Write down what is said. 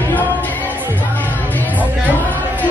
Okay.